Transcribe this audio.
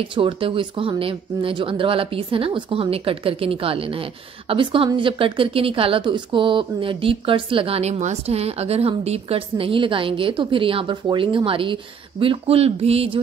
छोड़ते हुए इसको हमने जो अंदर वाला पीस है ना उसको हमने कट करके निकाल लेना है। अब इसको हमने जब कट करके निकाला तो इसको डीप कट्स लगाने मस्ट हैं। अगर हम डीप कट्स नहीं लगाएंगे तो फिर यहाँ पर फोल्डिंग हमारी बिल्कुल भी जो